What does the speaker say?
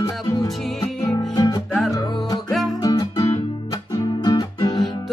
На пути дорога.